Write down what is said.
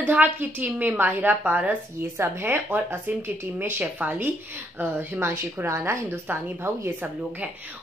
सिद्धार्थ की टीम में माहिरा, पारस ये सब हैं और असीम की टीम में शेफाली, हिमांशी खुराना, हिंदुस्तानी भाऊ ये सब लोग हैं।